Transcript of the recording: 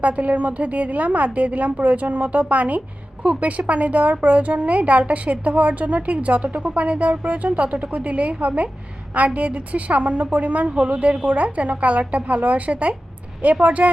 পাতিলের মধ্যে দিয়ে দিলাম। আর দিয়ে দিলাম প্রয়োজন মতো পানি। খুব বেশি পানি দেওয়ার প্রয়োজন নেই, ডালটা সেদ্ধ হওয়ার জন্য ঠিক যতটুকু পানি দেওয়ার প্রয়োজন ততটুকু দিলেই হবে। আর দিয়ে দিচ্ছি সামান্য পরিমাণ হলুদের গুঁড়া, যেন কালারটা ভালো আসে তাই। এ পর্যায়ে।